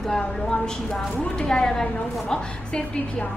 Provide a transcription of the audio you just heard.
သွားတော့လုံးဝမရှိပါဘူး။100%ပေါ့နော် safety ဖြစ်အောင်။